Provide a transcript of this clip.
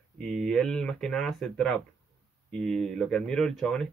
Y él más que nada hace trap. Y lo que admiro del chabón es